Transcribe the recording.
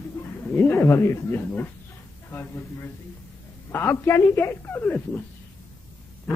He never reads these books. Causeless mercy? How can he get causeless mercy?